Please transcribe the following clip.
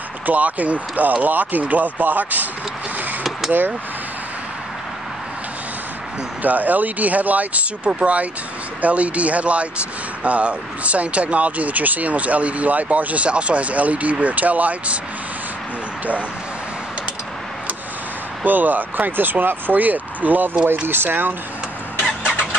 Locking glove box there. And LED headlights, super bright LED headlights. Same technology that you're seeing those LED light bars. This also has LED rear tail lights. And we'll crank this one up for you. Love the way these sound.